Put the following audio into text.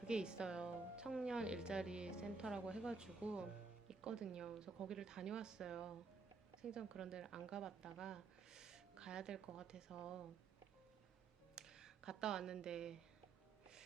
그게 있어요. 청년 일자리 센터라고 해가지고 있거든요. 그래서 거기를 다녀왔어요. 생전 그런 데를 안 가봤다가 가야 될 것 같아서 갔다 왔는데.